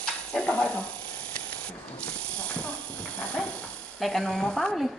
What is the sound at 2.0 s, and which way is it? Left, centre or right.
Snake, left.